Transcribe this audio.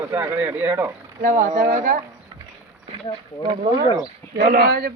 આગળ હેડીએ હેડો. એટલે વાતા વાતા. બોલો.